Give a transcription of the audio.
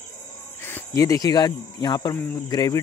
ये देखिएगा यहाँ पर ग्रेवी।